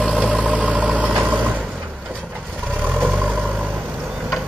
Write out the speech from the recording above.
(no speech)